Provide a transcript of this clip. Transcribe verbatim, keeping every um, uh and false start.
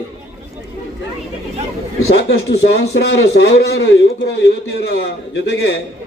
ಸಾಕಷ್ಟು ಸಹಸ್ರಾರು ಸಾವಿರಾರು ಯುವಕರು, ಯುವತಿಯರ ಜೊತೆಗೆ.